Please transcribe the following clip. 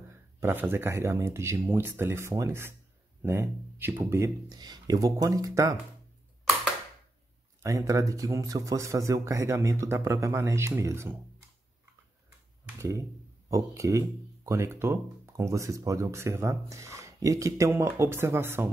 Para fazer carregamento de muitos telefones, né? Tipo B. Eu vou conectar a entrada aqui como se eu fosse fazer o carregamento da própria manete mesmo. Ok, ok, conectou, como vocês podem observar. E aqui tem uma observação.